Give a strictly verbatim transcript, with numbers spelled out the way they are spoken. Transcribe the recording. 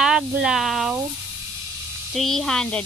Aglaw, three hundred.